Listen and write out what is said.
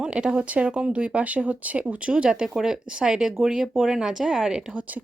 এটা হচ্ছে এরকম দুই পাশে হচ্ছে উঁচু, যাতে করে সাইডে গড়িয়ে পড়ে না যায়। আর এটা হচ্ছে